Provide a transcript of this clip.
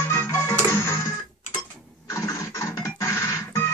(no speech)